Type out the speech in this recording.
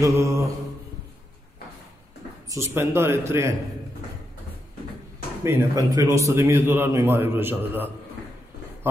Suspendare 3 ani. Bine, pentru el 100.000 de dolari nu-i mare vrăjeală, dar.